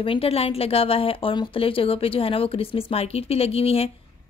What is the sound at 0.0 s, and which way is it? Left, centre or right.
Speech, left.